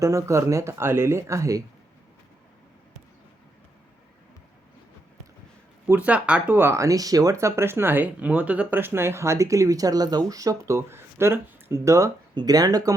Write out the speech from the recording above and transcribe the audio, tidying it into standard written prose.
करण्यात आलेले आहे. पुढचा आठवा आणि शेवटचा प्रश्न आहे, महत्त्वाचा प्रश्न आहे, हा देखील विचारला जाऊ शकतो. तर the grand.